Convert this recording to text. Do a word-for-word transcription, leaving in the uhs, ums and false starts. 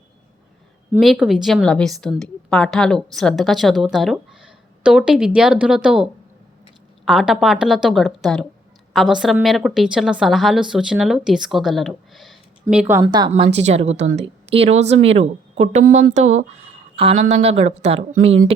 మీకు విజయం లభిస్తుంది. పాఠాలు శ్రద్ధగా చదువుతారు. తోటి విద్యార్థులతో ఆటపాటలతో గడుపుతారు. అవసరం మేరకు టీచర్ల సలహాలు, సూచనలు తీసుకోగలరు. మీకు అంతా మంచి జరుగుతుంది. ఈరోజు మీరు కుటుంబంతో ఆనందంగా గడుపుతారు. మీ ఇంటి.